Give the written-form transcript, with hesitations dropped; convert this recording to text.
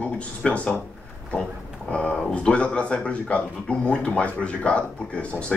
Jogo de suspensão. Então, os dois atletas saem prejudicados. O Dudu muito mais prejudicado, porque são 6.